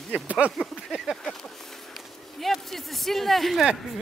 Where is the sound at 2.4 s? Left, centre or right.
Centre.